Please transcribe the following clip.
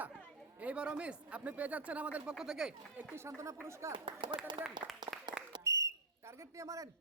এইবারও মিস। আপনি পেয়ে যাচ্ছেন আমাদের পক্ষ থেকে একটি সান্ত্বনা পুরস্কার। সবাই তালি দেন। টার্গেট নিয়ে মারেন।